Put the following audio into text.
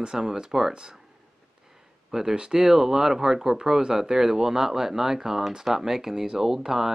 The sum of its parts. But there's still a lot of hardcore pros out there that will not let Nikon stop making these old-time